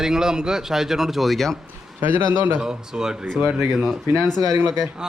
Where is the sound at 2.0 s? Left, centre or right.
Right.